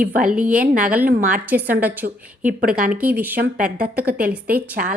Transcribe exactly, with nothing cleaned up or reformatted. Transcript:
ఈ వల్లియే నగలను మార్చేస్తుండొచ్చు. ఇప్పుడు కనుక ఈ విషయం పెద్దత్తకు తెలిస్తే చాలా.